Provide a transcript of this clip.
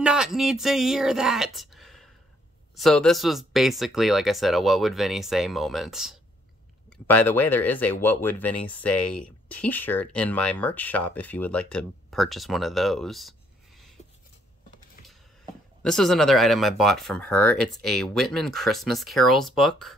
Not need to hear that. So this was basically, like I said, a What Would Vinnie Say moment. By the way, there is a What Would Vinnie Say t-shirt in my merch shop if you would like to purchase one of those. This was another item I bought from her. It's a Whitman Christmas Carols book.